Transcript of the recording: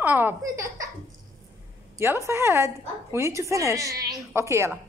Up. يلا فهد، we need to finish. Okay, يلا.